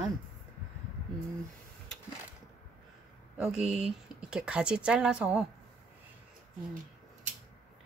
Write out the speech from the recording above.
여기 이렇게 가지 잘라서.